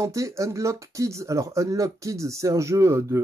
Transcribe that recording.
Unlock Kids. Alors Unlock Kids, c'est un jeu de